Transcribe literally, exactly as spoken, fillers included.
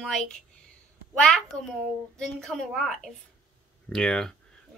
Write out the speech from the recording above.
Like, Whack-A-Mole didn't come alive. Yeah.